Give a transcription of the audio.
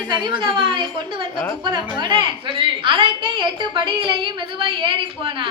சனி பகவானை கொண்டு வந்த குப்புற போட அரக்கை 8 படியிலையும் மெதுவா ஏறி போனான்.